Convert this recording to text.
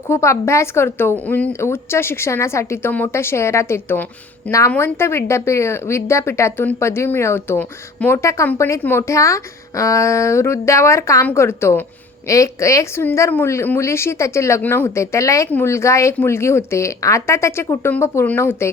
खूप अभ्यास करतो. उच्च शिक्षणासाठी तो मोठ्या शहरात येतो. नामवंत विद्यापीठातून पदवी मिळवतो. मोठ्या कंपनीत मोठ्या हुद्द्यावर काम करतो. एक सुंदर मुलीशी त्याचे लग्न होते. त्याला एक मुलगा, एक मुलगी होते. आता त्याचे कुटुंब पूर्ण होते.